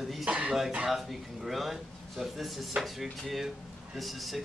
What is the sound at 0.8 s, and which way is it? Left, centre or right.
Speech, centre.